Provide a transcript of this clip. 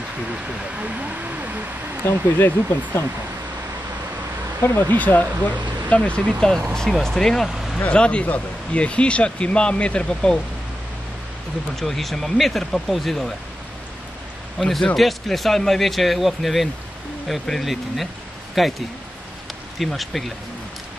Gospoda. Tam, ko je zdaj Zupanc Stanko. Prva hiša, gor, tamle se vidi ta siva streha, Ja, zadaj je hiša, ki ima meter pa pol, Zupančeva hiša ima meter pa pol zidove. Oni so te sklesali malo večje okne ven pred leti, ne? Kaj ti? Ti imaš špegle.